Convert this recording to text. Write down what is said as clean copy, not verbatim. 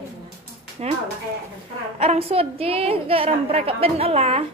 Hă? Arăng suôt jih, gơ̆ arăng brei kơ ƀĭn ala.